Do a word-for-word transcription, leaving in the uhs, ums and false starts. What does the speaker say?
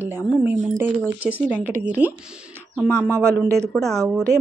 వెళ్ళాము. మేము ఉండేది వచ్చేసి వెంకటగిరి, మా అమ్మ వాళ్ళు ఉండేది కూడా ఆ ఊరే.